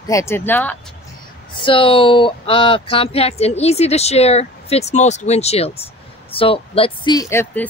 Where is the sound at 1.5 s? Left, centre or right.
Centre.